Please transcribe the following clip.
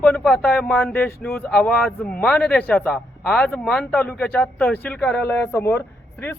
आपण पाहताय माणदेश न्यूज, आवाज माणदेशाचा. आज मान तालुक्याच्या तहसील कार्यालयासमोर श्री.